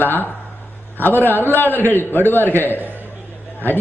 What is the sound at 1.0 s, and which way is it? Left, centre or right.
A man's voice, left.